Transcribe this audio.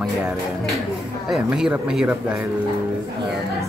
Mangyari. Ayan, mahirap, mahirap dahil